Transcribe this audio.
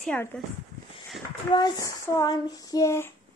See how it goes. Right, so I'm here.